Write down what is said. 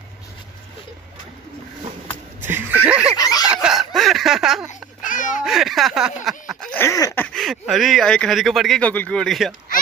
हरी एक हरी को पड़ गई, गोकुल को पड़ गया।